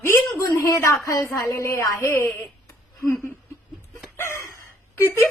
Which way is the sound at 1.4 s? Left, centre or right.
Left.